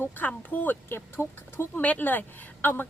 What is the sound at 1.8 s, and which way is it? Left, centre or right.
Speech, left.